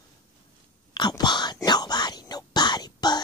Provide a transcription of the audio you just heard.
I want nobody, nobody but.